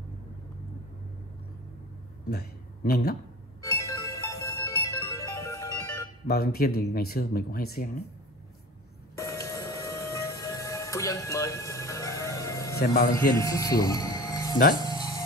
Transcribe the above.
Đây, nhanh lắm. Bao Thanh Thiên thì ngày xưa mình cũng hay xem đấy. Phu nhân mời. Xem Bao Thanh Thiên thì rất sướng. Đấy.